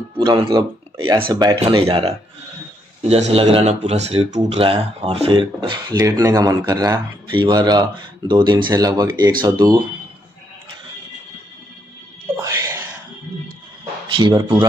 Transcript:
पूरा मतलब ऐसे बैठा नहीं जा रहा, जैसे लग रहा है ना पूरा शरीर टूट रहा है और फिर लेटने का मन कर रहा है। फीवर 2 दिन से लगभग 102 फीवर पूरा।